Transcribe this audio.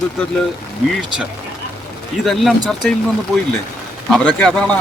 വീഴ്ച, ഇതെല്ലാം ചർച്ചയിൽ നിന്ന് പോയില്ലേ? അവരൊക്കെ അതാണ്.